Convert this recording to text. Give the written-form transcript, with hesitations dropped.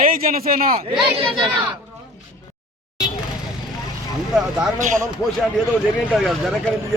జై జనసేన. అంత దారుణంగా మనం పోసే అంటే ఏదో జరిగి ఉంటుంది కదా, జరగని.